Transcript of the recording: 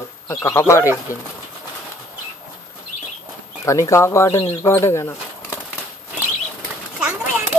කහ පාට එකකින්. තනි කහ පාට නිල් පාට ගණන්.